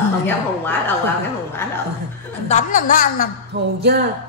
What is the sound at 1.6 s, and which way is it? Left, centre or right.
Speech, centre.